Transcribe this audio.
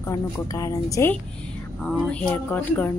गर्नुको कारण चाहिँ हेयर कट गर्नु।